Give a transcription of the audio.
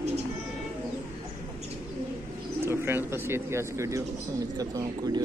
तो फ्रेंड्स बस ये थी आज की वीडियो। उम्मीद करता हूँ आपको वीडियो।